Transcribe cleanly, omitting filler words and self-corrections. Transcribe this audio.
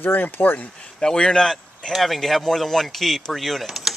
Very important that we are not having to have more than one key per unit.